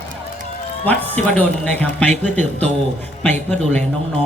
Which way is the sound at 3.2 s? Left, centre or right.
Centre.